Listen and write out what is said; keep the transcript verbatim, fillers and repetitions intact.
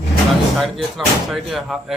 আমি সাইড দিয়েছিলাম, আমার সাইডে।